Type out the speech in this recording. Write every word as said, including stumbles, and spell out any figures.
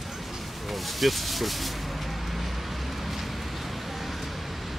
Вон, специй сколько.